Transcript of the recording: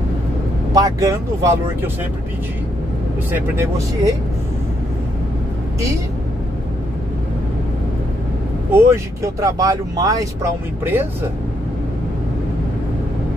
Pagando o valor que eu sempre pedi, eu sempre negociei. E hoje que eu trabalho mais para uma empresa,